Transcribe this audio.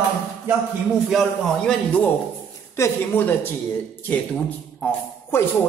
要题目不要哦，因为你如果对题目的解读哦会错。